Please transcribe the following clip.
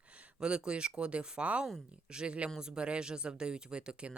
Великої шкоди фауні, жителям узбережжя завдають витоки.